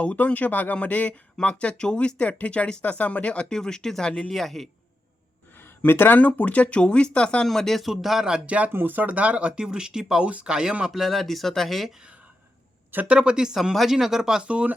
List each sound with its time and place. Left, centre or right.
0.0 s speech: left
3.5 s speech: centre
5.5 s a sound: left
6.1 s speech: left
7.4 s speech: centre
8.4 s speech: right
8.7 s speech: right; by 10.9 s centre
10.9 s speech: centre
13.1 s speech: centre
14.4 s speech: right